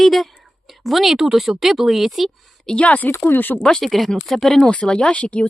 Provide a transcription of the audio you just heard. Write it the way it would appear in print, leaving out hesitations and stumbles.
Вони тут ось в теплиці. Я слідкую, щоб, бачите, крепну, це переносила ящик і.